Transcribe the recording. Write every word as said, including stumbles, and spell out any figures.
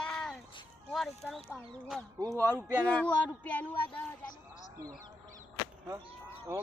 સો રૂપિયાનું પાવડું હોય. હું સો રૂપિયાના. સો રૂપિયાનું, આ દસ હજારનું. હા.